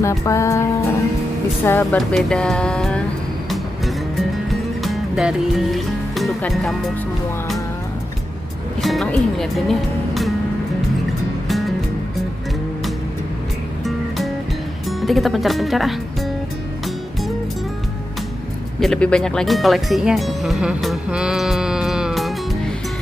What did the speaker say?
Kenapa bisa berbeda dari indukan kamu semua? Ih, seneng ih ngeliatinnya. Nanti kita pencar-pencar ah, biar lebih banyak lagi koleksinya.